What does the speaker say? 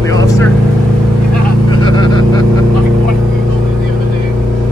The officer? Yeah. Like what you told me the other day.